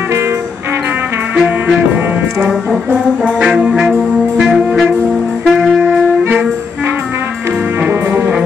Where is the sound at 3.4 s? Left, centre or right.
Centre.